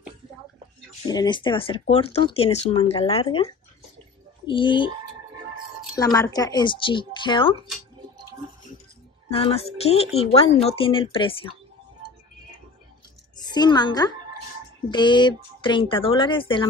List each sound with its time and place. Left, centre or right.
1.0 s a woman's voice: centre
5.9 s a woman's voice: centre
9.3 s speech: centre
13.4 s a woman's voice: centre